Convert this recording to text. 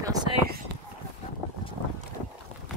Feel safe.